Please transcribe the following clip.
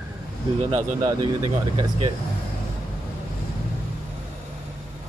Tu Zonda, Zonda tu kita tengok dekat sikit.